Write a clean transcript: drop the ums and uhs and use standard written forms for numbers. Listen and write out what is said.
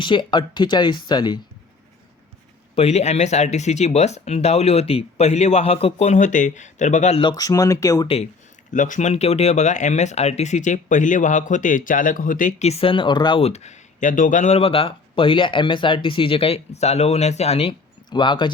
1948 साली पहिली MSRTCची बस धावली होती. पहिले वाहक कोण होते? तर बघा, लक्ष्मण केवटे. लक्ष्मण केवटे हे बघा MSRTCचे पहिले वाहक होते. चालक होते किसन राऊत. या दोघांवर बघा पहिल्या MSRTC जे काही चालवण्याचे आणि वाहकाची.